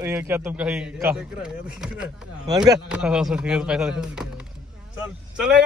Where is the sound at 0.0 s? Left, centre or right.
Centre.